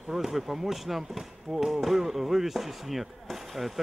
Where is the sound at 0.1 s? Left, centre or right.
Centre.